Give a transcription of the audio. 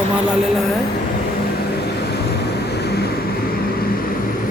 माल आलेला आहे.